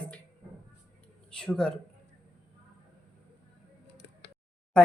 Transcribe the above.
Sugar.